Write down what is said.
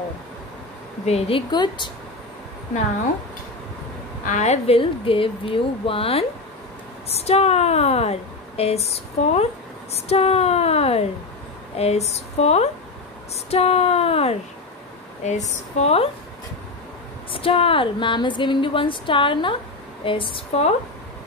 Very good. Now I will give you one star. S for star. S for star. S for star. Ma'am is giving you one star now. S for